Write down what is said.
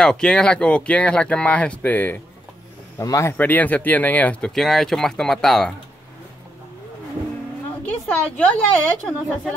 ¿Quién es la que más, más experiencia tiene en esto? ¿Quién ha hecho más tomatada? No, quizás yo ya he hecho, no sé si.